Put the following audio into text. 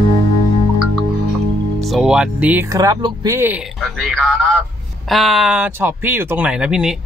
สวัสดีครับลูกพี่ สวัสดีครับ ช็อปพี่อยู่ตรงไหนนะพี่นิ?